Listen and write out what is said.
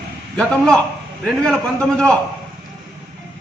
గతంలో 2019లో.